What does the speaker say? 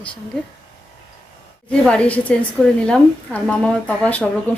সঙ্গে যে বাড়ি এসে চেঞ্জ করে নিলাম। আর মামা আমার পাপা সব রকম।